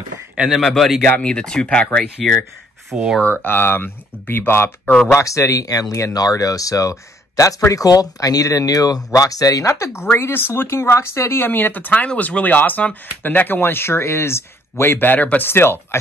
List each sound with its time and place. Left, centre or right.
0.5 s speech: centre
1.0 s speech: centre
2.9 s speech: centre
3.4 s speech: left
5.0 s speech: left
10.1 s speech: left